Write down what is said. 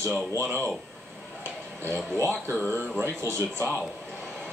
1-0. And Walker rifles it foul.